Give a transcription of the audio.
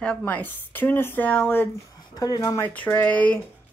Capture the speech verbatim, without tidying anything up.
Have my tuna salad, put it on my tray.